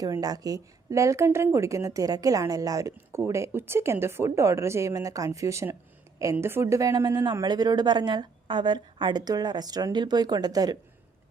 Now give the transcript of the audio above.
ഉണ്ടാക്കി welcome drink കുടിക്കുന്ന തിരക്കിലാണ് എല്ലാവരും. കൂടെ ഉച്ചയ്ക്ക് എന്ത് ഫുഡ് ഓർഡർ ചെയ്യുമെന്ന കൺഫ്യൂഷനും. എന്ത് ഫുഡ് വേണമെന്ന് നമ്മളിവരോട് പറഞ്ഞാൽ അവർ അടുത്തുള്ള റെസ്റ്റോറൻറ്റിൽ പോയി കൊണ്ടുതരും.